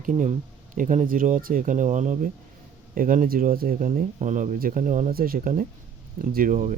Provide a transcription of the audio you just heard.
একই নিয়ম, এখানে 0 আছে, এখানে 1 হবে, এখানে 0 আছে, এখানে 1 হবে, যেখানে 1 আছে সেখানে 0 হবে।